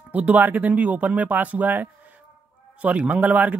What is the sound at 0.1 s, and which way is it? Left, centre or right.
Speech, right.